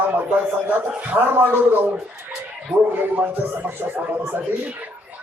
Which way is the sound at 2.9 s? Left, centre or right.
Right.